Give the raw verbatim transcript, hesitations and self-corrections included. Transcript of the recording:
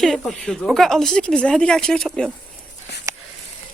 Ki, o kadar alıştı ki bize. Hadi gel çilek toplayalım.